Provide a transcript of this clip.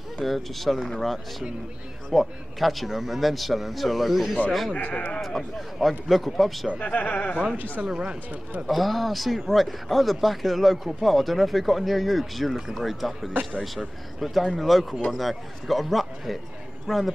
Yeah, just selling the rats and, what, catching them and then selling them to the local Who do you pubs. sell them to? I'm local pub, sir. Why would you sell a rat to a pub? Ah, see, right, out the back of the local pub. I don't know if they've got near you, because you're looking very dapper these days, so, but down the local one now, they've got a rat pit round the